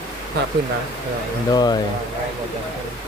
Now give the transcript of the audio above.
ภาคพื้นหลัง ໂດຍ. ບໍ່ຈັນ